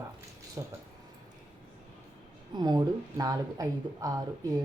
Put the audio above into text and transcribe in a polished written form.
Super. 3 4 5 6 7.